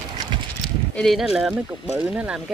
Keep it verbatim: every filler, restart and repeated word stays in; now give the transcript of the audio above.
Đi đi nó lựa mấy cục bự nó làm cái.